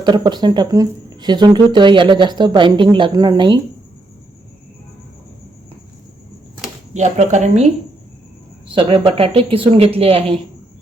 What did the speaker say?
70% आपण शिजून घेऊ, तेव्हा याला जास्त बाइंडिंग लागणार नाही. या प्रकारे मी सगळे बटाटे किसून घेतले आहे.